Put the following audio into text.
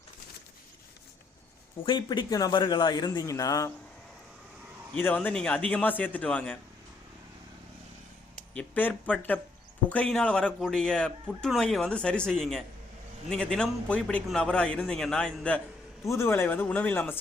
புகைப்பிடிக்கும் நபர்களாக இருந்தீங்கன்னா இதை வந்து நீங்கள் அதிகமாக சேர்த்துட்டு வாங்க. எப்பேற்பட்ட புகையினால் வரக்கூடிய புற்றுநோயை வந்து சரி செய்யுங்க. நீங்கள் தினமும் புகைப்பிடிக்கும் நபராக இருந்தீங்கன்னா இந்த தூதுவளை வந்து உணவில் நம்ம